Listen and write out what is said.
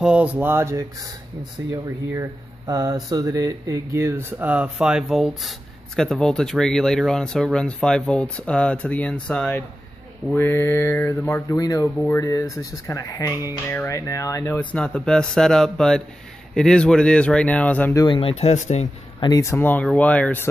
Paul's Logics, you can see over here, so that it gives 5 volts. It's got the voltage regulator on it, so it runs 5 volts to the inside where the Marcduino board is. It's just kind of hanging there right now. I know it's not the best setup, but it is what it is right now. As I'm doing my testing, I need some longer wires.